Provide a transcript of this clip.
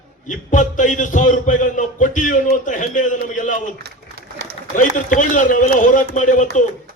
25,000 ರೂಪಾಯಿಗಳನ್ನ ನಾವು ಕೊಟ್ಟಿದೀವಿ ಅನ್ನುವಂತ ಹೆಮ್ಮೆ ಇದೆ ನಮಗೆಲ್ಲ. ಅವತ್ತು ರೈತರು ತಗೊಂಡಿದ್ದಾರೆ, ನಾವೆಲ್ಲ ಹೋರಾಟ ಮಾಡಿ ಅವತ್ತು.